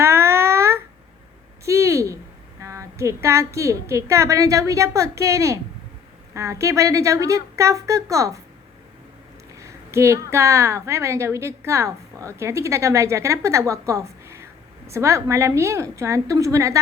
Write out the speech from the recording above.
Ki. Ha, okey, kaki. Okey, K pada Jawi dia apa? K ni. Ha, K pada Jawi dia kaf ke kof? Okey, kaf. Pada Jawi dia kaf. Okey, nanti kita akan belajar kenapa tak buat kof. Sebab malam ni antum cuma nak tahu.